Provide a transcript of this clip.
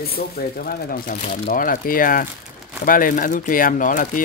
Shop về cho bác cái dòng sản phẩm đó là cái các bác lên mã giúp cho em đó là cái.